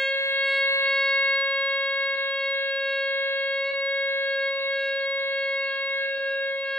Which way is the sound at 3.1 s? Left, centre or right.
Left.